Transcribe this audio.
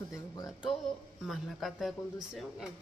Tengo que pagar todo, más la carta de conducción.